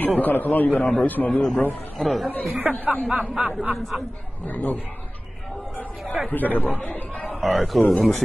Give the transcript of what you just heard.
What kind of cologne you got on, bro? You smell good, bro. What up? I don't know. Appreciate that, bro. All right, cool. Let me see.